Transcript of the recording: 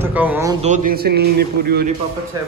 थका हुआ हूँ, 2 दिन से नींद नहीं पूरी हो रही। पापा 6